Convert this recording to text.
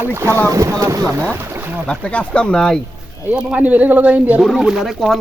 খালি খেলা খেলাধুলা না, বাচ্চা কাজ কাম নাই। এই পানি বেড়ে গেল ইন্ডিয়া। গরু গুনারে কখন।